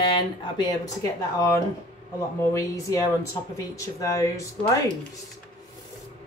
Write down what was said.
Then I'll be able to get that on a lot more easier on top of each of those loaves.